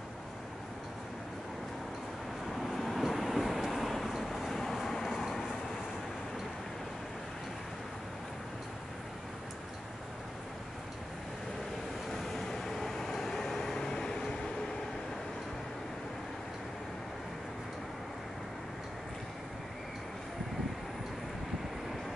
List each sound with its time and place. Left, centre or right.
2.5 s vehicle: centre
12.1 s vehicle: centre